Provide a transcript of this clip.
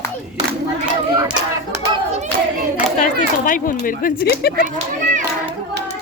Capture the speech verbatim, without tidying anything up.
আস্তে আস্তে সবাই ফোন বের করছে।